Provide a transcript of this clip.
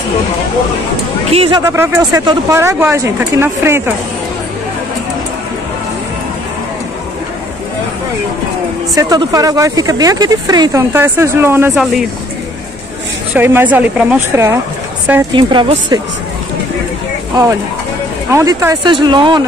Aqui já dá pra ver o setor do Paraguai, gente, aqui na frente, ó. O setor do Paraguai fica bem aqui de frente, onde tá essas lonas ali. Deixa eu ir mais ali pra mostrar certinho pra vocês. Olha, onde tá essas lonas.